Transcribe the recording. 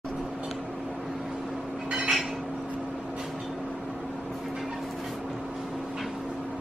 (no speech)